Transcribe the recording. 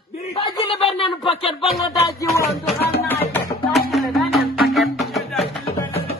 Dajjil beneen paquet ba nga dajji woon du xam naa dajjil beneen paquet.